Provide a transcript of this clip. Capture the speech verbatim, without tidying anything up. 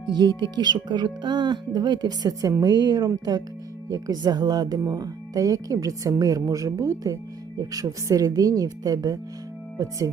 Є й такі, що кажуть, а, давайте все це миром так якось загладимо. Та яким же це мир може бути, якщо всередині в тебе оце